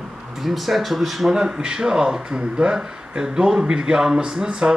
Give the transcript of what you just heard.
Bilimsel çalışmalar ışığı altında doğru bilgi almasını sağlamak.